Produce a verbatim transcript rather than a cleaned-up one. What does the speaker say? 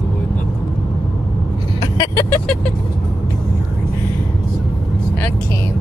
Okay.